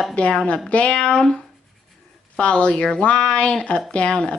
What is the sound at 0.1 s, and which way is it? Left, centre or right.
Speech, left.